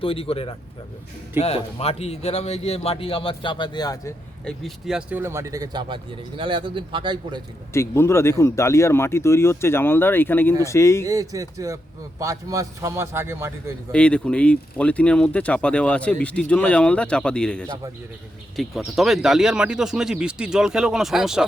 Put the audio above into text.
তৈরি করে রাখতে হবে। হ্যাঁ, ঠিক কথা। মাটি যেরকম এই যে মাটি আমার চাপা দেওয়া আছে, এই বৃষ্টি আসছে বলে মাটিটাকে চাপা দিয়ে রেখেছি, নাহলে এতদিন ফাঁকাই পড়েছিল। ঠিক বন্ধুরা দেখুন, ডালিয়ার মাটি তৈরি হচ্ছে জামালদার এইখানে কিন্তু সেই এই 5 মাস 6 মাস আগে মাটি তৈরি করা। এই দেখুন, এই পলিথিনের মধ্যে চাপা দেওয়া আছে, বৃষ্টির জন্য জামালদা চাপা দিয়ে রেখেছে। চাপা দিয়ে রেখেছি। ঠিক কথা। তবে ডালিয়ার মাটি তো শুনেছি বৃষ্টির জল খেলেও কোনো সমস্যা।